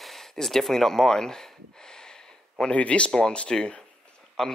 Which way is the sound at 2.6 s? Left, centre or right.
Left.